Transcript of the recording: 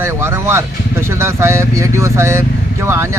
आहे. वारंवार तहसीलदार साहेब, ADO साहेब किंवा अन्य.